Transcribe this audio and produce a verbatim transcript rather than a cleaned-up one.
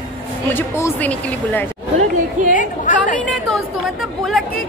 मुझे पोज देने के लिए बुलाया। बोलो देखिए कमीने दोस्तों, मतलब बोला कि।